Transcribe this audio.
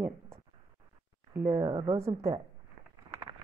الروز متاعي.